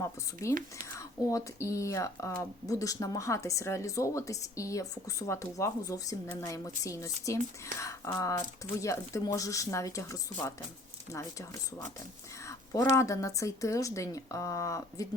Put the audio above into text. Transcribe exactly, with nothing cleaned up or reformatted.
По собі. От, і а, будеш намагатись реалізовуватись і фокусувати увагу зовсім не на емоційності. А, твоя, ти можеш навіть агресувати. Навіть агресувати. Порада на цей тиждень а, від.